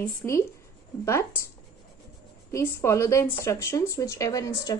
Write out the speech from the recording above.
Nicely, but please follow the instructions, whichever instructions.